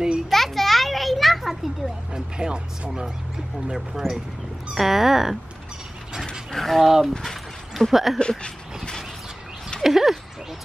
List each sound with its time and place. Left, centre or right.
0.3 s children playing: centre
2.1 s speech: right
4.0 s speech: centre
4.7 s speech: centre
6.5 s mechanisms: centre
6.8 s speech: centre
8.2 s a sound: left
9.8 s speech: centre